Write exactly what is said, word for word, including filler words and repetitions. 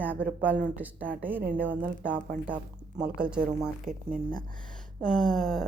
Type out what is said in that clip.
యాభై రూపాయల నుండి స్టార్ట్ అయ్యి రెండు వందలు top and top Molakala Cheruvu market నిన్న.